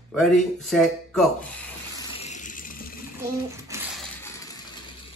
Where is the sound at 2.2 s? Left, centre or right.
Centre.